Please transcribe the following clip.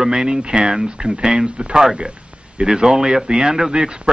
Remaining cans contains the target. It is only at the end of the experiment.